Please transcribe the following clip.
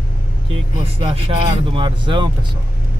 O que que vocês acharam do marzão, pessoal?